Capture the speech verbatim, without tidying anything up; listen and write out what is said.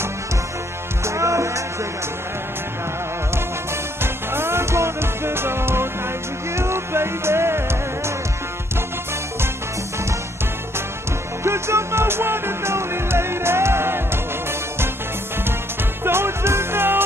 Take a hand, take a hand out. I'm gonna spend the whole night with you, baby. 'Cause you're my one and only lady. Don't you know?